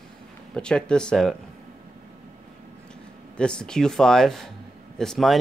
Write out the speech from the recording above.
But check this out. This is the Q5. It's mining.